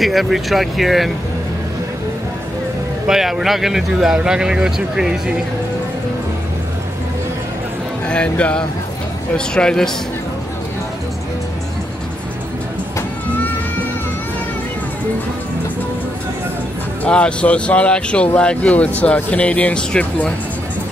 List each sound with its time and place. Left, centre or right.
0.0 s speech: centre
3.1 s speech: centre
8.1 s speech: centre
17.0 s speech: centre